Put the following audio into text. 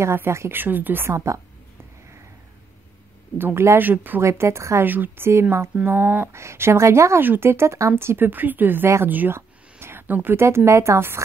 À faire quelque chose de sympa. Donc là, je pourrais peut-être rajouter maintenant... J'aimerais bien rajouter peut-être un petit peu plus de verdure. Donc peut-être mettre un